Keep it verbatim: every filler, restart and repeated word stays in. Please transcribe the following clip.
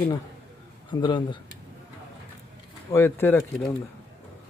نا اندر اندر اوہ ایتھے رکھیدا ہوندا۔